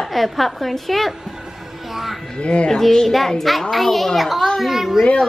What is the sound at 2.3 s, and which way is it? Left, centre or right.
Speech, left.